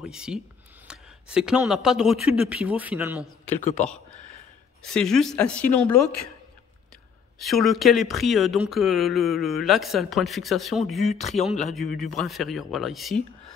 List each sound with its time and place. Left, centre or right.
0.0 s speech: centre
7.3 s speech: centre
11.1 s speech: left
11.6 s speech: centre